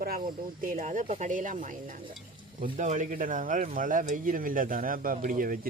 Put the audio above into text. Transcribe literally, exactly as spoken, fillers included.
புறா போட்டு ஊற்ற இல்லாத இப்போ கடையெல்லாம் வாங்கினாங்க. ஒத்த வழிகிட்ட நாங்கள் மழை வெயிலும் இல்லை தானே, அப்போ அப்படியே வச்சு.